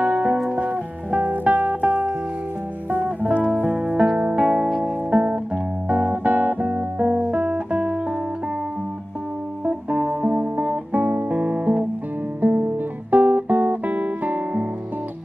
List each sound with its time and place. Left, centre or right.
0.0 s music: right
4.6 s music: centre
5.1 s music: right
9.7 s music: right
12.4 s guitar: right